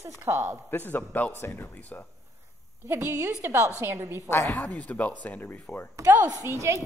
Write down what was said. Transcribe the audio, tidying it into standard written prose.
This is called? This is a belt sander, Lisa. Have you used a belt sander before? I have used a belt sander before. Go, CJ.